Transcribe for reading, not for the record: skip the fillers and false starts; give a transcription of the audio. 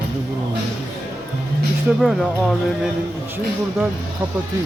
Buraları. İşte böyle AVM'nin içi. Burada kapatayım.